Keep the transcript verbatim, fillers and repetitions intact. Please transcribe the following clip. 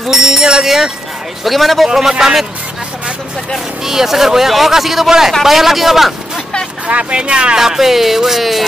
Bunyinya lagi ya. Bagaimana Bu, Lomat pamit? Asam-asam seger. Iya, segar Bu ya. Oh, kasih gitu boleh. Bayar lagi nggak Bang? Tapenya. Tape, weh.